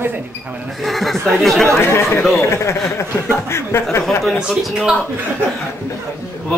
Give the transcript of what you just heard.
スタイリッシュじゃないんですけど、あと本当にこっちの。